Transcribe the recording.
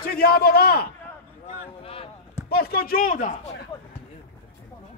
Ci diavola! Porco Giuda!